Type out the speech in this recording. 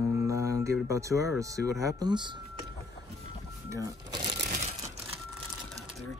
And give it about 2 hours, see what happens. Got that there.